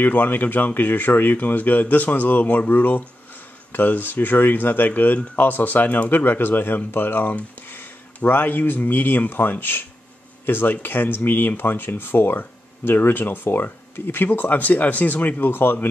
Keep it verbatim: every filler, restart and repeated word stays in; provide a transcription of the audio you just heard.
You would want to make him jump because your Shoryuken was good. This one's a little more brutal because your Shoryuken's not that good. Also, side note, good records by him, but um, Ryu's medium punch is like Ken's medium punch in four, the original four. People, I've seen, I've seen so many people call it.